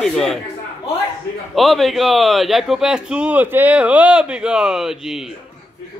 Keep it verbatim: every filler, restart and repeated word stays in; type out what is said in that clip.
Bigode. Ô, bigode, a culpa é sua, você errou, bigode.